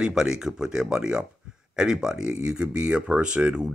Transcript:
Anybody could put their money up. Anybody. You could be a person who